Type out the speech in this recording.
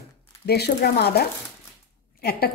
150 গ্রাম আদা, একটা।